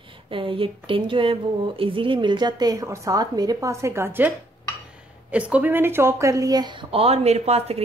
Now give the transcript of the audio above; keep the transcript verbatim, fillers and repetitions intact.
ये टिन जो है वो इजीली मिल जाते हैं। और साथ मेरे पास है गाजर, इसको भी मैंने चॉप कर लिया है। और मेरे पास तकरीबन।